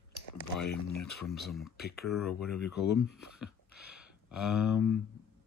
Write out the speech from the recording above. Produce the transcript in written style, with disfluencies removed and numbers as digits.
Buying it from some picker or whatever you call them.